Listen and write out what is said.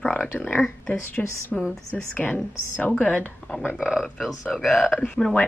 Product in there. This just smooths the skin so good. Oh my god, it feels so good. I'm gonna wipe